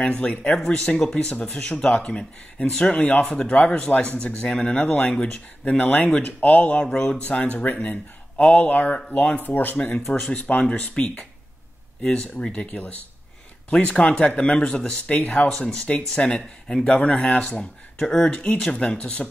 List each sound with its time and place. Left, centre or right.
0.2 s speech: left
2.9 s speech: left
6.5 s speech: left
6.8 s speech: centre
7.2 s speech: left
7.7 s speech: left
12.5 s speech: left
15.1 s speech: left
15.4 s speech: centre
15.9 s speech: left